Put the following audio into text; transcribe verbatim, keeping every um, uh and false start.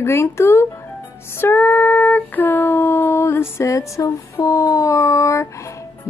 We're going to circle the sets of four.